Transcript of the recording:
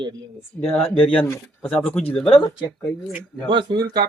બેરિયાનો પછી આપણે કૂદી દે, બરાબર? ચેક કરીએ. બસ સુનિલ.